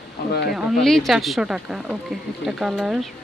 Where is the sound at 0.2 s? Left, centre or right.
Left.